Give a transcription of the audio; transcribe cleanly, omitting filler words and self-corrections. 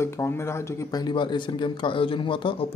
में रहा, जो कि पहली बार एशियन गेम्स का आयोजन हुआ था। और